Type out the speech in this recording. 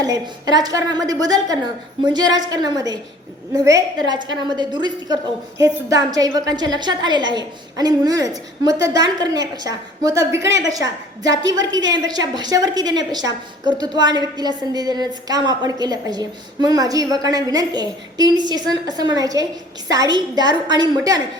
राजकारणामध्ये बदल करणं म्हणजे राजकारणामध्ये नव्हे तर राजकारणामध्ये दुरुस्ती करतो, हे सुद्धा आमच्या युवकांच्या लक्षात आलेलं आहे. आणि म्हणूनच मतदान करण्यापेक्षा, मतं विकण्यापेक्षा, जातीवरती देण्यापेक्षा, भाषेवरती देण्यापेक्षा कर्तृत्व आणि व्यक्तीला संधी देण्याचं काम आपण केलं पाहिजे. मग माझी युवकांना विनंती आहे, टीन स्टेशन असं म्हणायचे की साडी, दारू आणि मटण.